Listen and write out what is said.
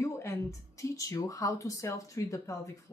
And teach you how to self-treat the pelvic floor.